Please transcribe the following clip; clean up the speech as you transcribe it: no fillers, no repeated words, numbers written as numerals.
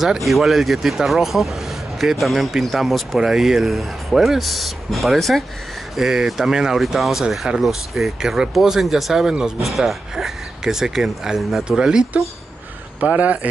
Igual el Yettita rojo, que también pintamos por ahí el jueves, me parece. También ahorita vamos a dejarlos que reposen, ya saben, nos gusta que sequen al naturalito para